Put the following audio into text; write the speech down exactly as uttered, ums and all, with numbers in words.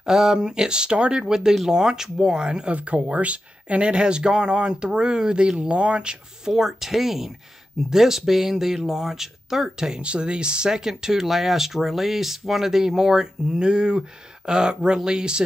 Um, it started with the Launch one, of course, and it has gone on through the Launch fourteen, this being the Launch thirteen. So the second to last release, one of the more new uh, releases.